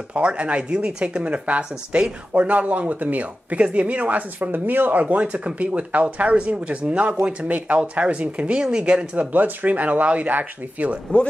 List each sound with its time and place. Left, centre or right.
0.1 s speech: right
5.1 s speech: right